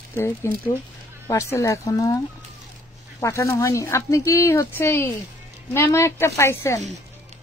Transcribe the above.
কিন্তু পার্সেল এখনো পাঠানো হয়নি। আপনি কি হচ্ছে মেমো একটা পাইছেন?